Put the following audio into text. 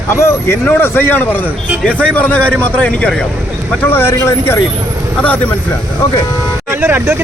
അപ്പോൾ എന്നോട് SI ആണ് പറഞ്ഞത്. SI പറഞ്ഞ കാര്യം മാത്രമേ എനിക്കറിയാം, മറ്റുള്ള കാര്യങ്ങൾ എനിക്കറിയില്ല. അതാദ്യം മനസ്സിലാക്കുക. ഓക്കെ. നല്ലൊരു അഡ്വക്കേറ്റ്.